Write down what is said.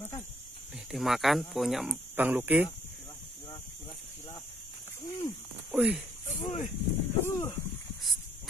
Nih dimakan punya Bang Luki. Wih.